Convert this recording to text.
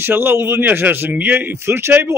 İnşallah uzun yaşarsın. Niye? Fırçayı bu.